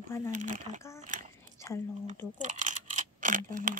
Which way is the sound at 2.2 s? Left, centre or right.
Centre.